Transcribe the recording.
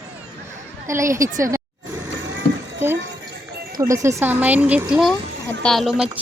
त्याला यायचं नाही. तर थोडंसं सामान घेतलं, आता आलो मच्छी.